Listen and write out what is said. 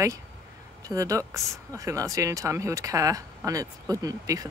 To the ducks. I think that's the only time he would care, and it wouldn't be for